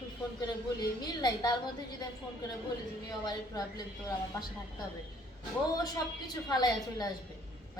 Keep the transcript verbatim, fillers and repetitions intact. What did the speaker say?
Phone করে বলি, মিল নাই, তার মধ্যে যদি আমি ফোন করে বলি যে মেয়ে আমার প্রবলেম, তোর আমার পাশে থাকতে হবে, ও সব কিছু ফালাইয়া চলে আসবে।